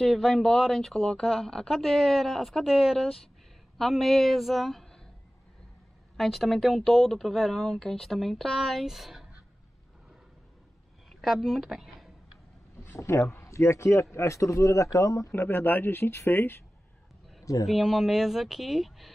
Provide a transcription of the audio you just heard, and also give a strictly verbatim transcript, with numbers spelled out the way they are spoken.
Vai embora, a gente coloca a cadeira, as cadeiras, a mesa. A gente também tem um toldo pro verão que a gente também traz. Cabe muito bem. É. E aqui a, a estrutura da cama, na verdade, a gente fez. É. Vinha uma mesa aqui.